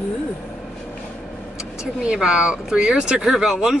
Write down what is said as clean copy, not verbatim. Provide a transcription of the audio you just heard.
Ooh. It took me about 3 years to curve out one